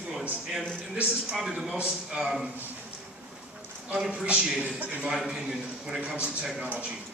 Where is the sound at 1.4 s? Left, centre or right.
Centre.